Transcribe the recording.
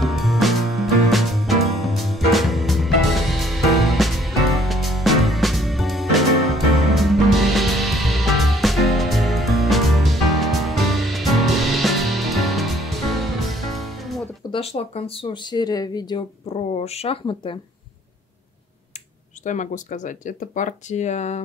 Вот, и подошла к концу серия видео про шахматы. Что я могу сказать? Эта партия